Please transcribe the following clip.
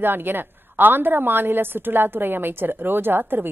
தான் என ஆந்திர மாநில சுற்றுலாத்துறை அமைச்சர் ரோஜா தெரிவித்துள்ளார்.